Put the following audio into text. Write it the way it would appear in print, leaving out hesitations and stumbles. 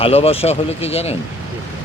ভালোবাসা হলো কি জানেন?